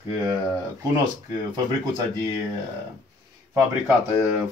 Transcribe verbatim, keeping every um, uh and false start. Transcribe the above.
Cunosc fabricuța de fabricată.